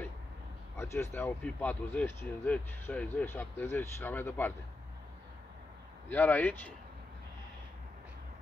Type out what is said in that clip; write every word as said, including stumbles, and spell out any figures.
Acestea au fi patruzeci, cincizeci, șaizeci, șaptezeci și așa mai departe. Iar aici